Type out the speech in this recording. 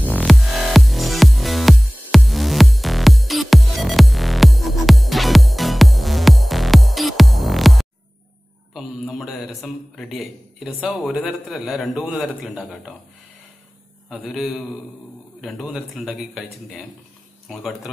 അപ്പം നമ്മുടെ രസം റെഡിയായി. ഈ രസം ഒരു തരത്തിലല്ല, 2-3 തരത്തിലുണ്ടാക്കാം കേട്ടോ. അതൊരു 2-3 തരത്തിലുണ്ടാക്കി കഴിച്ചിട്ടുണ്ട് ഞാൻ. നമുക്ക് അടുത്ത.